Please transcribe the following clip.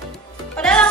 Padahal.